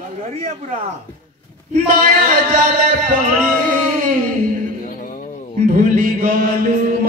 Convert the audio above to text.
ମାୟା ଜାଲେ ପଡ଼ି ଭୁଲି ଗଲୁ।